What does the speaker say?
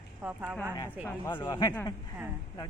พอภาวะเกษตรอินทรีย์ค่ะ เรา